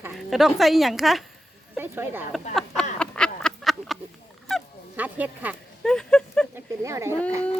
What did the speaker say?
กระดองใส่อีหยังคะ ใส่สวยดาว หาเฮ็ดค่ะ จะเป็นแนวใดหรอกค่ะ